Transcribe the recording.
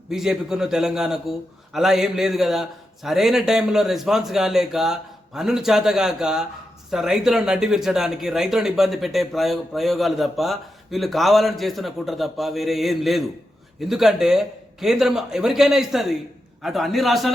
బీజేపీకును తెలంగాణకు అలా ఏం లేదు కదా. సరైన టైంలో రెస్పాన్స్ కాలేక, పనులు చేతగాక రైతులను నడ్డి విరచడానికి, రైతులను ఇబ్బంది పెట్టే ప్రయోగాలు తప్ప, వీళ్ళు కావాలని చేస్తున్న కుట్ర తప్ప వేరే ఏం లేదు. ఎందుకంటే కేంద్రం ఎవరికైనా ఇస్తుంది, అటు అన్ని రాష్ట్రాలు.